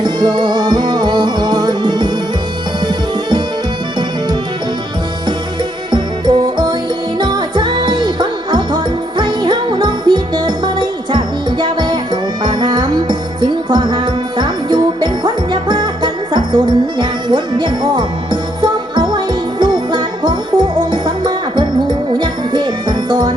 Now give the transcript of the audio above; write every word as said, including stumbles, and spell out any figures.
กลอน โอ้ยนอใจฟังเอาท่อนไทยเฮาน้องพี่เกิดมาในชาตินี้อย่าแวะเข้าป่าน้ำสินข้อห้ามตามอยู่เป็นคนอย่าพากันสับสนอย่างวนเวียนอ้อมซ้อมเอาไว้ลูกหลานของปู่องค์สัมมาเพิ่นหูยังเทศสั่งสอน